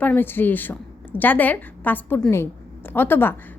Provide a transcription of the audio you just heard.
পারমিটের ইস্যু, যাদের পাসপোর্ট নেই অথবা